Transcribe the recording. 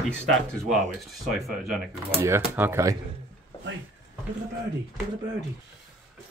He's stacked as well. It's just so photogenic as well. Yeah, okay. Hey, look at the birdie. Look at the birdie.